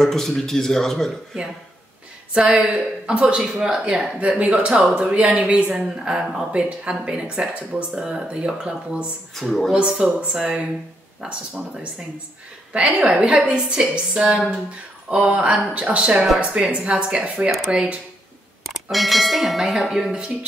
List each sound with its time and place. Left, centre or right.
0.0 s a man's voice: centre
2.3 s speech: right
9.3 s speech: centre
9.8 s speech: centre
13.0 s speech: right
18.6 s speech: centre